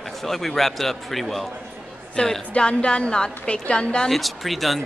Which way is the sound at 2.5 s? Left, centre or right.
Left.